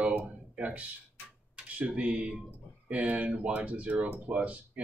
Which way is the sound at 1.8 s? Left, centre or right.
Right.